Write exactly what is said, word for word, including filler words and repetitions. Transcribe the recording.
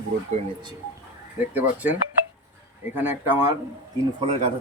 Growth করে নিচ্ছি। দেখতে পাচ্ছেন, এখানে একটা আমার তিন ফলের গাছ।